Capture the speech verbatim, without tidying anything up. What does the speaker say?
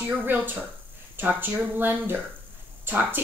To your realtor, talk to your lender, talk to